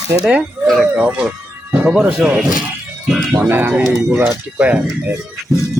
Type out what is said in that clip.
পেটে? একটা operation. Operation. মানে আমি এগুলা ঠিক করে।